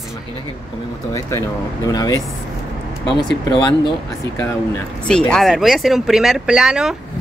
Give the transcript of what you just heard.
¿Te imaginas que comemos todo esto de una vez? Vamos a ir probando así cada una. Sí, a ver, voy a hacer un primer plano.